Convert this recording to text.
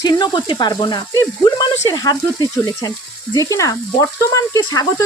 ছিন্ন করতে পারবো না। আপনি ভুল মানুষের হাত ধরতে চলেছেন, যে কিনা বর্তমানকে স্বাগত।